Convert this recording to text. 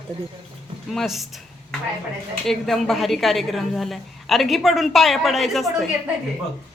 मस्त, एकदम भारी कार्यक्रम झालाय. अरे घी पडून पाया पडायचं असतं.